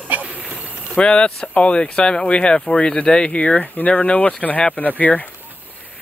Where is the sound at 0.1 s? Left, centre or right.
Right.